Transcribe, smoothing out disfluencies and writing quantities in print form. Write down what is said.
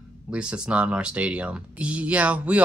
At least it's not in our stadium. Yeah, we